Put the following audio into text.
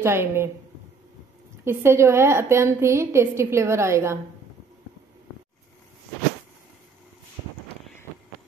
चाय में। इससे जो है अत्यंत ही टेस्टी फ्लेवर आएगा।